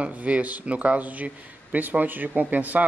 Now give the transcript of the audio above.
Vez, no caso de principalmente de compensar.